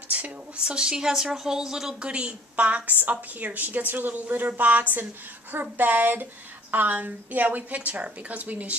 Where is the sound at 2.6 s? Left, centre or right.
Right.